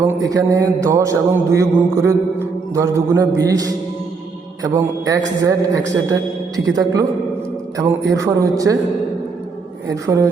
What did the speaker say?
এবং এখানে 10 এবং 2 গুণ করে 10 দুগুণে 20 এবং x Z, x জেডটা ঠিকই থাকলো। এবং এরপর হচ্ছে।